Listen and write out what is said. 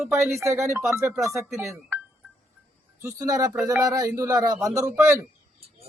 రూపాయలు ఇస్తే గానీ పంపే ప్రసక్తి లేదు. చూస్తున్నారా ప్రజలారా, హిందువులారా, 100 రూపాయలు.